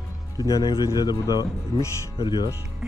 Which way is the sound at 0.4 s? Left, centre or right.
Left.